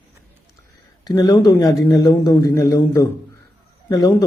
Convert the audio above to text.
ဒီနှလုံး3ညဒီနှလုံး3ဒီနှလုံး3နှလုံး